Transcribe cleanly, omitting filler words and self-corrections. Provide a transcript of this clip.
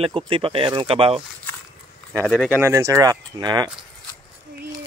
Kupti pa kay aron kabaw. Na dire ka na din sa rock na.